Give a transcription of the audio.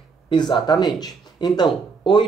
Exatamente. Então,